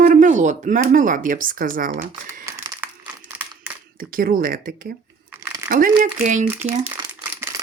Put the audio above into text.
Мармелад, я б сказала. Такі рулетики. Але м'якенькі.